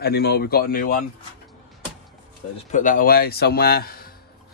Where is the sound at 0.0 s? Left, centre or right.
Left.